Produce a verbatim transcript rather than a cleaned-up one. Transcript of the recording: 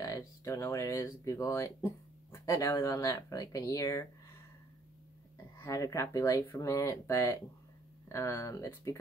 Guys don't know what it is, Google it. But I was on that for like a year. Had a crappy life from it, but um, it's because.